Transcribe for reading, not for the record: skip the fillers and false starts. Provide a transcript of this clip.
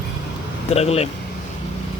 తిరగలేం.